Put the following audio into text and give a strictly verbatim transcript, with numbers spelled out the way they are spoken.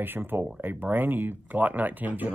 four, a brand new Glock nineteen Generation.